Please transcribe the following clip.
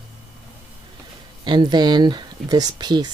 And then this piece.